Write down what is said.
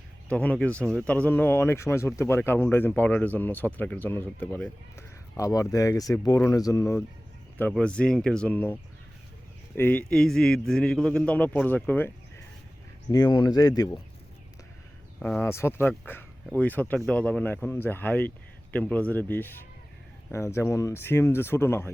তখনও কিছু সিম তার জন্য অনেক সময় ঝরতে পারে কার্বন ডাইজিন পাউডারের জন্য, ছত্রাকের জন্য ঝরতে পারে। আবার দেখা গেছে বোরনের জন্য, তারপরে জিঙ্কের জন্য। এই এই যে জিনিসগুলো কিন্তু আমরা পর্যায়ক্রমে নিয়ম অনুযায়ী দেব। ছত্রাক, ওই ছত্রাক দেওয়া যাবে না এখন, যে হাই টেম্পারেচারে বিষ, যেমন সিম যে ছোটো না হয়।